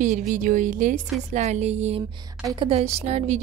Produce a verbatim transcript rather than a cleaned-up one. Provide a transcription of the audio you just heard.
Bir video ile sizlerleyim. Arkadaşlar, video